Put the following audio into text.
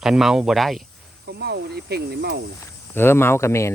คันเมาบ่ได้ เขาเมาไอ้เพ่งนี่เมานะ เออ เมาก็แม่น